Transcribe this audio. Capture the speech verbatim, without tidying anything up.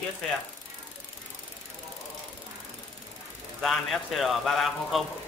Tiết xe Gian ép xê rờ ba ba không không.